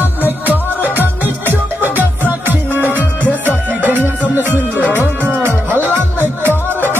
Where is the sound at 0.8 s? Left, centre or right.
Right.